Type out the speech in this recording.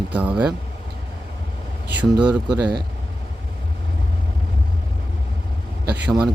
নিতে হবে। সুন্দর করে এক সমান।